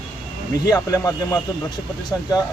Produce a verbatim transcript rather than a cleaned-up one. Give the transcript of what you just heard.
मीही आपल्या माध्यमातून रक्षक प्रतिष्ठानच्या.